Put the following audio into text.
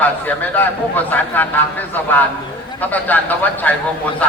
าสเสียไม่ได้ผู้ประสานงานทางเทศบาลท่านอาจารย์ธวัชชัยวงศ์อุตสา